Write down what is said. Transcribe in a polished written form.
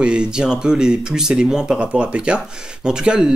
Et dire un peu les plus et les moins par rapport à PK. Mais en tout cas,